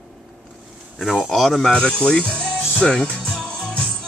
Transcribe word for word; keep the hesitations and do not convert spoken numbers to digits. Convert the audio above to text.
And it will automatically sync.